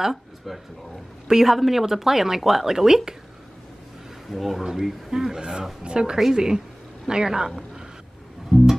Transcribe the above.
It's back to normal. But you haven't been able to play in like what, like a week? A little over a week, week and a half. So crazy. No, you're not.